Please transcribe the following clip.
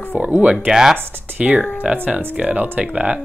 For. Ooh, a ghast tear. That sounds good. I'll take that.